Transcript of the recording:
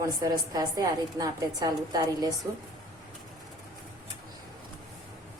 પણ સરસ થશે. આ રીતના આપણે છાલ ઉતારી લેશું.